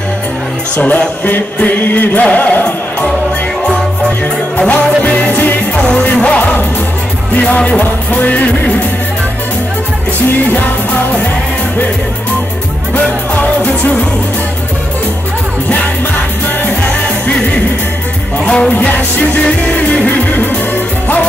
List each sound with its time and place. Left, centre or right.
0.7 s music: left
4.6 s music: left
5.8 s music: left
7.3 s speech: left
7.8 s music: left
13.4 s music: left
18.4 s music: left
18.7 s music: left